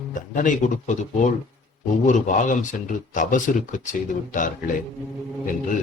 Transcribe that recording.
தண்டனை கொடுப்பது போல் ஒவ்வொரு பாகம் சென்று தபசிருக்கச் செய்து விட்டார்களே என்று.